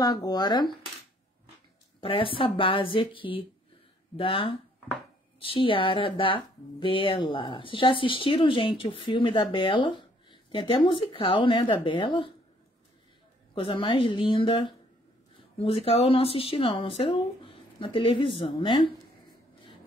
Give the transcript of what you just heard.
Agora, para essa base aqui da Tiara da Bela. Vocês já assistiram, gente, o filme da Bela? Tem até musical, né, da Bela. Coisa mais linda. O musical eu não assisti, não. Não sei na televisão, né?